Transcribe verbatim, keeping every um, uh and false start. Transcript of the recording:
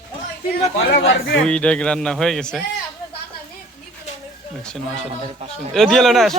দুই ডেক রান্না হয়ে গেছে, দেখছেন মাশাআল্লাহ। এ দিয়ে না।